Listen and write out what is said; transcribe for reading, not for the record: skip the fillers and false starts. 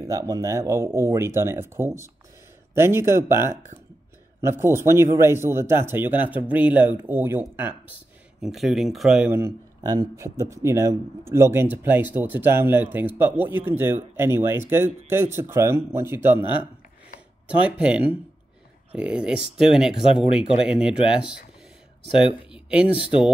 That one there, I've already done it, of course. Then you go back, and of course, when you've erased all the data, you're going to have to reload all your apps, including Chrome and the, you know, log into Play Store to download things. But what you can do anyway is go to Chrome once you've done that, type in, it's doing it because I've already got it in the address. So install.